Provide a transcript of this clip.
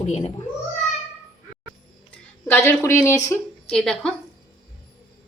কুড়িয়ে নেব। গাজর কুড়িয়ে নিয়েছি, এই দেখো।